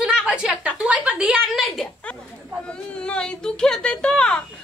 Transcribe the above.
सुनाबै छी एकटा, तू एहि पर ध्यान नहीं दे। नहीं दुखेतै तो।